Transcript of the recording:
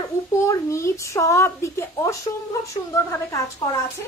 উপর নিচ সব দিকে অসম্ভব সুন্দরভাবে কাজ করা আছে।